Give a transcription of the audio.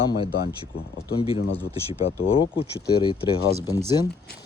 На майданчику. Автомобіль у нас 2005 року, 4,3 газ, бензин.